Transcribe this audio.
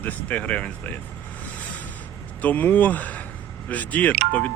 10 гривень, здається. Тому ждіть.